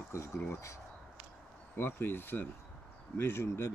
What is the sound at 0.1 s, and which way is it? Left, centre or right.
Speech, left.